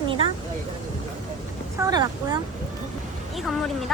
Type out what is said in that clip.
입니다. 서울에 왔고요. 이 건물입니다.